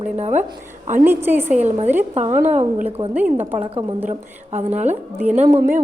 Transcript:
அப்படின்னாவே அன்னிச்சை செயல் மாதிரி தானாக அவங்களுக்கு வந்து இந்த பழக்கம் வந்துடும். அதனால் தினமுமே.